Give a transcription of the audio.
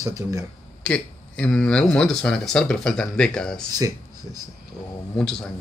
Saturn Girl. Que en algún momento se van a casar, pero faltan décadas. Sí. O muchos años.